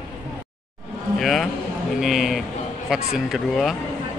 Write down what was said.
Ya, ini vaksin kedua.